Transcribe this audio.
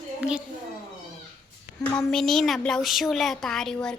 मम्मीने ना ब्लाऊज शिवलाय आता आरीवर.